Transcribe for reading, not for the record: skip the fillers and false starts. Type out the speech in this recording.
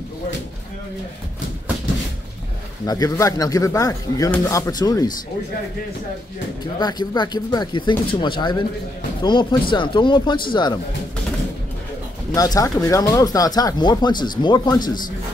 Now give it back. Now give it back. You're giving him the opportunities. Give it back, give it back, give it back. You're thinking too much, Ivan. Throw more punches at him. Throw more punches at him. Now attack him. You got him on the ropes. Now attack. More punches. More punches.